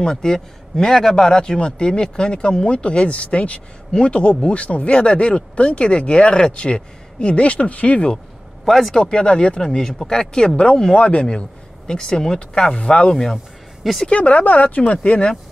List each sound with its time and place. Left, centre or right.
0.0 s speech: centre; by 8.1 s left
8.6 s speech: centre
8.9 s speech: left
13.1 s speech: centre
14.0 s speech: left